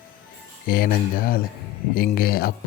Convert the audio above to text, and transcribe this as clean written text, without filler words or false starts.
ஏனென்றால் இங்கே.